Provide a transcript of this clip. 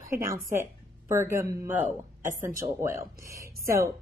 Pronounce it bergamot essential oil. So